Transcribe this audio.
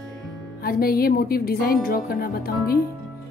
आज मैं ये motive design draw करना बताऊंगी।